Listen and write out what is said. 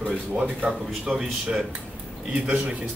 Proizvodi kako bi što više i državnih.